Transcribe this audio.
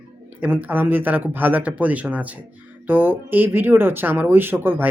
এবং আলহামদুলিল্লাহ তারা খুব ভালো একটা পজিশন আছে। তো এই ভিডিওটা হচ্ছে আমার ওই সকল ভাই।